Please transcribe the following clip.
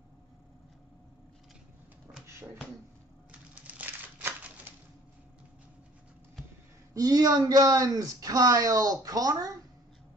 Mark Scheifele. Young Guns, Kyle Connor.